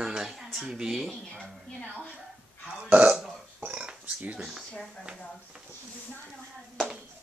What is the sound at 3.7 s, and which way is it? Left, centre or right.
Burping, centre.